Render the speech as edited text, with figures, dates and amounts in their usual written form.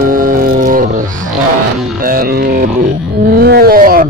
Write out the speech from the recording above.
Santai lur.